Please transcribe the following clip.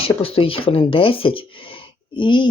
Ще постоїть хвилин 10 і.